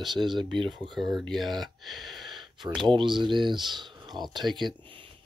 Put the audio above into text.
This is a beautiful card, yeah. For as old as it is, I'll take it.